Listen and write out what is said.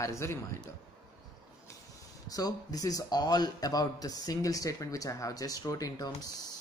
Is the remainder. So this is all about the single statement which I have just wrote in terms.